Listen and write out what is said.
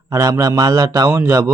আর আমরা মালদা টাউন যাব।